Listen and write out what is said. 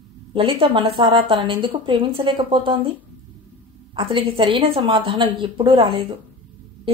లలిత మనసారా తననెందుకు ప్రేమించలేకపోతోంది? అతనికి సరైన సమాధానం ఎప్పుడూ రాలేదు.